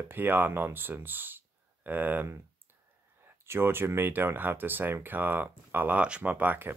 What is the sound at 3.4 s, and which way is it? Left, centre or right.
Speech, right.